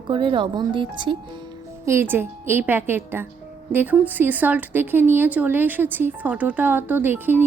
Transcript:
করে লবণ দিচ্ছি। এই যে এই প্যাকেটটা দেখুন, সি সল্ট দেখে নিয়ে চলে এসেছি, ফটোটা অত দেখিনি।